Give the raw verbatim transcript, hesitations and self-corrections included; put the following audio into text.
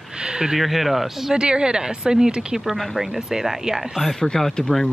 The deer hit us. The deer hit us. I need to keep remembering to say that, yes. I forgot to bring